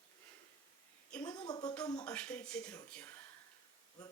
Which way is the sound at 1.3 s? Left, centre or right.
Centre.